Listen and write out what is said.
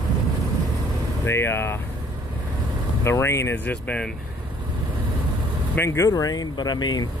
The rain has just been good rain, but I mean,